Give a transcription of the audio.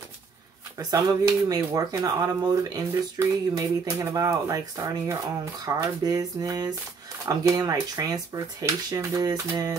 For some of you, you may work in the automotive industry. You may be thinking about like starting your own car business. I'm getting like transportation business.